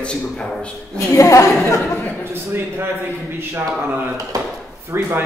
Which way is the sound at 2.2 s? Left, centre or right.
Right.